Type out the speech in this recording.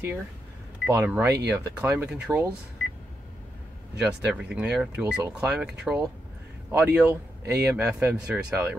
Here. Bottom right, you have the climate controls. Adjust everything there. Dual zone climate control. Audio, AM, FM, stereo satellite.